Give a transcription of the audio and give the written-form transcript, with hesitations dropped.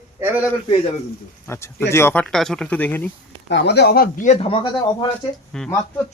Available পেয়ে যাবে কিন্তু। আচ্ছা, তো যে অফারটা আছে ওটা একটু দেখে নিই। হ্যাঁ, আমাদের অফার বিয়ে ধামাকাদার অফার আছে মাত্র।